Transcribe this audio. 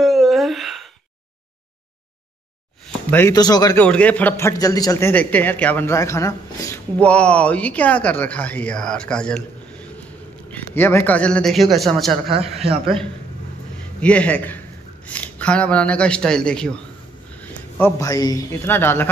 भाई तो सो करके उठ गए, फटाफट जल्दी चलते हैं, देखते हैं यार क्या बन रहा है खाना। वाह ये क्या कर रखा है यार काजल, ये भाई काजल ने देखियो कैसा मचा रखा है यहाँ पे। ये है खाना बनाने का स्टाइल, देखियो। ओ भाई इतना डाल रखा।